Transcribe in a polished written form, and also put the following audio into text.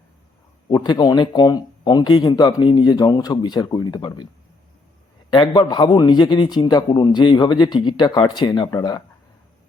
ওর থেকে অনেক কম অঙ্কেই কিন্তু আপনি নিজের জন্মছক বিচার করে নিতে পারবেন। একবার ভাবুন, নিজেকে নিয়ে চিন্তা করুন যে এইভাবে যে টিকিটটা কাটছেন আপনারা।